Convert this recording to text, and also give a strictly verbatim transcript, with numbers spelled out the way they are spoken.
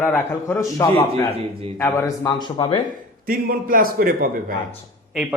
রাখাল খরচ সব আপনার। জি, জি, জি, জি, জি। এভারেজ মাংস পাবে তিন মণ প্লাস করে পাবে ভাই। আচ্ছা, এই।